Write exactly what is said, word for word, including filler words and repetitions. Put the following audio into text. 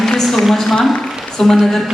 Thank you so much, ma'am. Suman Nagar.